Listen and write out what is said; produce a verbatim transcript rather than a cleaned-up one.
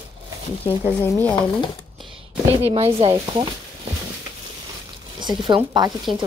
De quinhentos mililitros. Pedi mais Eco. Isso aqui foi um pack que entrou.